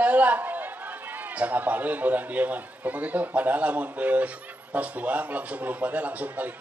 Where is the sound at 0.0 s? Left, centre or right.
Right.